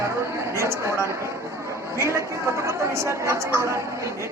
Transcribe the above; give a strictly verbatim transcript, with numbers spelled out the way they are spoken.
నేర్చుకోవడానికి, వీళ్ళకి కొత్త కొత్త విషయాలు నేర్చుకోవడానికి.